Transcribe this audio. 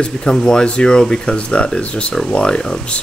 It's become y0 because that is just our y of